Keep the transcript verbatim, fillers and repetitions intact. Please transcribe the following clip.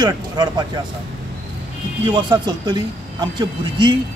रडपाचें आसा. कितलीं वर्सां चलतली आमचे भुरगीं.